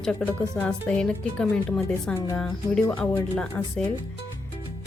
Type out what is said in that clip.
तुमच्याकडं कसं असतं हे नक्की कमेंटमध्ये सांगा. व्हिडिओ आवडला असेल.